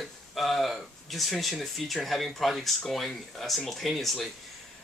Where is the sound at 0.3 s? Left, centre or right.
Centre.